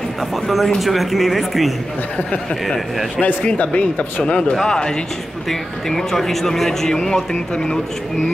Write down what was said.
Tá faltando a gente jogar que nem na scrim. É, Na scrim tá bem? Tá funcionando? Ah, a gente, tipo, tem muito jogo que a gente domina de 1 ao 30 minutos, tipo,